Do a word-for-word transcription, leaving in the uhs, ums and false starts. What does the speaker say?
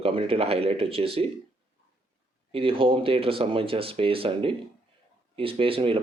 కమ్యూనిటీలో హైలైట్ వచ్చేసి ఇది హోమ్ థియేటర్ సంబంధించిన స్పేస్ అండి. ఈ స్పేస్ని వీళ్ళు.